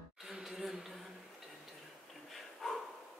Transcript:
Dun, dun, dun, dun, dun, dun.